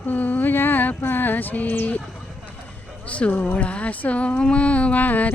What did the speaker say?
पूजा पाशी. 16 सोमवार.